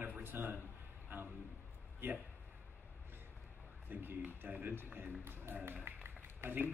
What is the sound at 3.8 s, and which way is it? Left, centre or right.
A man's voice, right.